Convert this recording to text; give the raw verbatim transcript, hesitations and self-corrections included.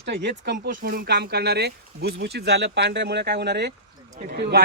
हेच कंपोस्ट म्हणून काम करणार आहे. भुसभुशीत झालं, पांढऱ्यामुळे काय होणार आहे?